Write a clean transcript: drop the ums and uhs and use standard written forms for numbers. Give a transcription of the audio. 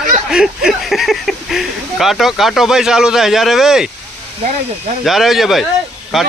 કાંટો કાંટો ભાઈ ચાલુ થાય જ્યારે ભાઈ, જ્યારે આવજે ભાઈ. કાંટો.